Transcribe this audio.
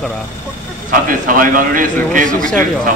から。さてサバイバルレース継続中。